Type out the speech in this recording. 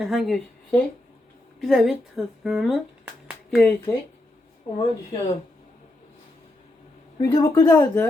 Herhangi bir şey güzel bir tasarımı gelecek. Umarım düşünüyorum. Video bu kadardı.